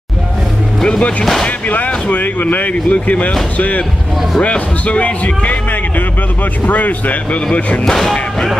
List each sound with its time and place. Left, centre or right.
0.8 s speech: left
2.0 s speech: left
6.6 s speech: left
7.8 s speech: centre